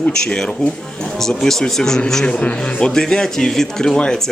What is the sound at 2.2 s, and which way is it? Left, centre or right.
Speech, centre.